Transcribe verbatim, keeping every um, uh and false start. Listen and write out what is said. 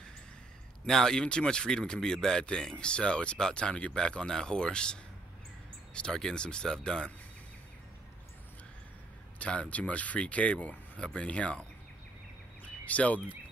Now, even too much freedom can be a bad thing. So it's about time to get back on that horse. Start getting some stuff done. Time too much free cable up in here. So